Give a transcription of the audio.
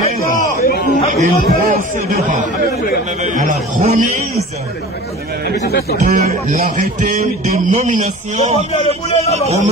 Il procédera à la remise de l'arrêté de nomination.